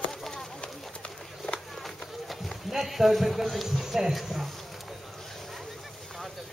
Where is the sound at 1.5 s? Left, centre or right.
Centre.